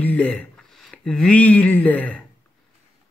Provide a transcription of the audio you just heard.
Ville.